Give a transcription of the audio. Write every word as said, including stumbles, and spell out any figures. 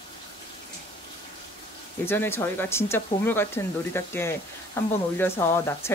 예전에 저희가 진짜 보물 같은 노리다케 한번 올려서 낙찰.